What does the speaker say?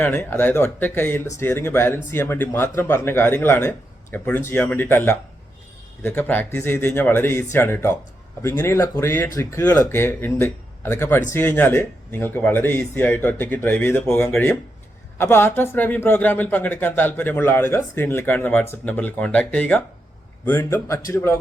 അതായത് ഒറ്റ കൈയിൽ സ്റ്റിയറിംഗ് ബാലൻസ് ചെയ്യാൻ വേണ്ടി മാത്രം പറഞ്ഞ കാര്യങ്ങളാണ്, എപ്പോഴും ചെയ്യാൻ വേണ്ടിയിട്ടല്ല. ഇതൊക്കെ പ്രാക്ടീസ് ചെയ്ത് കഴിഞ്ഞാൽ വളരെ ഈസിയാണ് കേട്ടോ. അപ്പൊ ഇങ്ങനെയുള്ള കുറേ ട്രിക്കുകളൊക്കെ ഉണ്ട്. അതൊക്കെ പഠിച്ചു കഴിഞ്ഞാൽ നിങ്ങൾക്ക് വളരെ ഈസി ആയിട്ട് ഒറ്റയ്ക്ക് ഡ്രൈവ് ചെയ്ത് പോകാൻ കഴിയും. അപ്പോൾ art of driving പ്രോഗ്രാമിൽ പങ്കെടുക്കാൻ താല്പര്യമുള്ള ആളുകൾ സ്ക്രീനിൽ കാണുന്ന വാട്സപ്പ് നമ്പറിൽ കോൺടാക്ട് ചെയ്യുക. വീണ്ടും മറ്റൊരു ബ്ലോഗ്.